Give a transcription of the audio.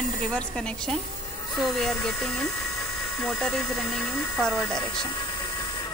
Reverse connection. So we are getting in motor is running in forward direction.